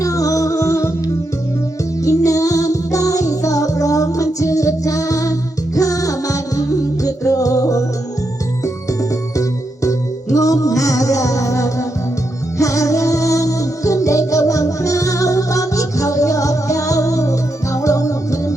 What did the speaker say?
กินน้ำใต้ศอกรองมันชืดชาข้ามันคือตรง งมหารัง หารังขึ้นได้กะวังเปล่าบ่มีเขาหยอกเย้าเงาลงพื้น